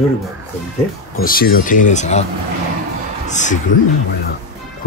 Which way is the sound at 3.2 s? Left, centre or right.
Left.